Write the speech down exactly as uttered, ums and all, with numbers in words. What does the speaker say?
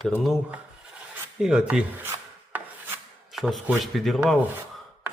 Тернув. І оті, що скотч підірвав,